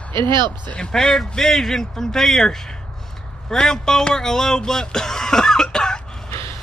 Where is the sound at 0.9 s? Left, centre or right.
Left.